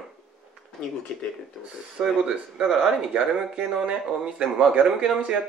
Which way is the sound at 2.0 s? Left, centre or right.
Centre.